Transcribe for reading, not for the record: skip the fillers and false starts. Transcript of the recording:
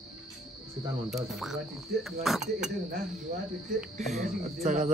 Sekitar montor. Dua titik, dua titik itu nah, dua titik.